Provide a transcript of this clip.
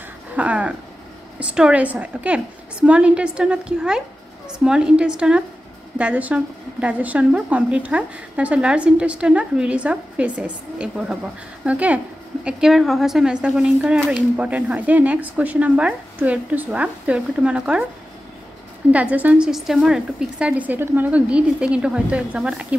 Storage হয়, okay. Small ইণ্টেষ্টাইনত কি হয়? স্মল ইণ্টেষ্টাইনত ডাইজেশ্যনবোৰ কমপ্লিট হয়। তাৰপিছত লাৰ্জ ইণ্টেষ্টাইনত ৰিলিজ অফ ফেচেছ এইবোৰ হ'ব, অ'কে। একেবাৰে সহজ হয় match the following কৰে আৰু ইম্পৰ্টেণ্ট হয় দেই। Next question number 12টো চোৱা। 12টো তোমালোকৰ ডাইজেশ্যন ছিষ্টেমৰ এইটো পিকচাৰ দিছে, এইটো তোমালোকক দি দিছে, কিন্তু হয়তো এক্সামত আঁকিব।